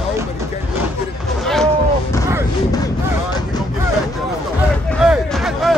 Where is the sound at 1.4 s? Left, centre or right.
Centre.